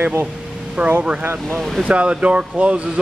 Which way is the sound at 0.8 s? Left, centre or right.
Right.